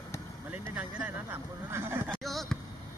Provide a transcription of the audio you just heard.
มาเล่นด้วยกันก็ได้นะสามคนนั้นน่ะ เยอะ